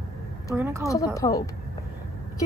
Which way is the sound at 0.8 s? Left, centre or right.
Centre.